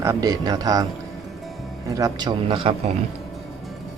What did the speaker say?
อัปเดตแนวทาง ให้รับชมนะครับผม